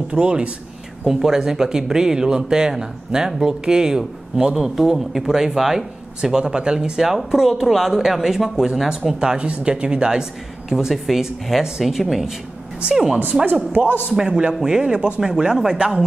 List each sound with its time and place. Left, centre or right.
0.1 s speech: right
1.0 s speech: centre
9.2 s speech: right; by 12.4 s centre
12.8 s speech: centre